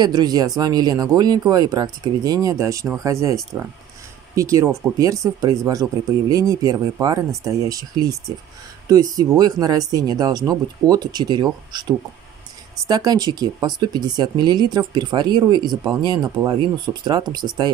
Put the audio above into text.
Привет, друзья! С вами Елена Гольникова и практика ведения дачного хозяйства. Пикировку перцев произвожу при появлении первой пары настоящих листьев. То есть всего их на растении должно быть от 4 штук. Стаканчики по 150 мл перфорирую и заполняю наполовину субстратом, состоящим